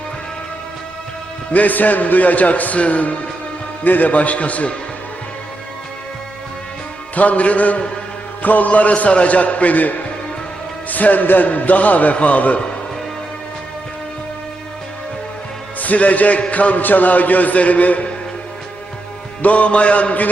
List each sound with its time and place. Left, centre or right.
1.5 s a man's voice: left
7.2 s a man's voice: left
15.8 s a man's voice: left
19.4 s a man's voice: left